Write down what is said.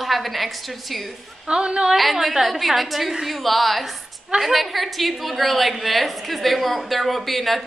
Have an extra tooth. Oh no, I don't want that to happen. And then it'll be the tooth you lost. And then her teeth will grow like this because there won't be enough.